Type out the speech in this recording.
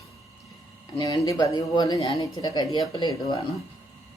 അതിനുവേണ്ടി പതിവ് പോലെ ഞാൻ ഇച്ചിരി കരിയേപ്പില ഇടുവാണ്.